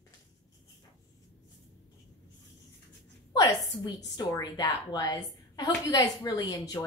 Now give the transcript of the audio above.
What a sweet story that was. I hope you guys really enjoyed.